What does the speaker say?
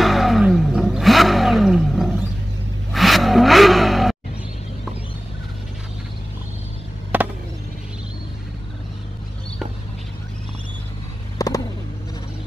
(no speech)